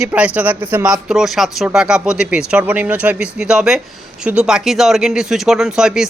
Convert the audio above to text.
প্রাইসটা থাকতেছে মাত্র 700 টাকা প্রতি পিস। সর্বনিম্ন 6 পিস নিতে হবে। শুধু Pakeezah organdie switch cotton 6 piece.